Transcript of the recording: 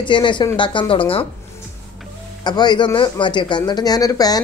വെച്ചതിന് ശേഷം ഉണ്ടാക്കാൻ തുടങ്ങാം. അപ്പോൾ ഇതൊന്ന് മാറ്റി വെക്കാം. എന്നിട്ട് ഞാനൊരു പാൻ